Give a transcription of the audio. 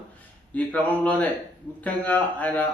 ఈ క్రమంలోనే ముఖ్యంగా ఆయన